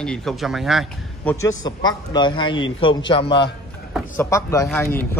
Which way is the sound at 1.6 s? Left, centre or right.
Centre.